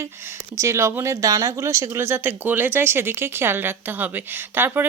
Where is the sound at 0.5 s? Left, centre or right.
Right.